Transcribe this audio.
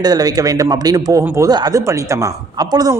வேண்டுதலை வைக்க வேண்டும் அப்படின்னு போகும்போது அது பலித்தமாகும். அப்பொழுது.